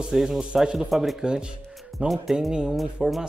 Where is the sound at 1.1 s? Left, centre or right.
Right.